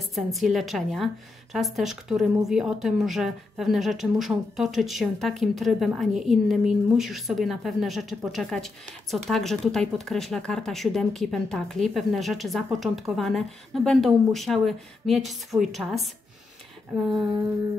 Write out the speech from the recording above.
Rekonwalescencji, leczenia. Czas też, który mówi o tym, że pewne rzeczy muszą toczyć się takim trybem, a nie innym i musisz sobie na pewne rzeczy poczekać, co także tutaj podkreśla karta siódemki pentakli. Pewne rzeczy zapoczątkowane no, będą musiały mieć swój czas.